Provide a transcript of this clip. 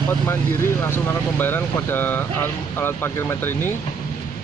Dapat mandiri langsung melakukan pembayaran kepada alat parkir meter ini.